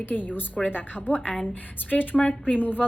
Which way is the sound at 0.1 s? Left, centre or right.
Left.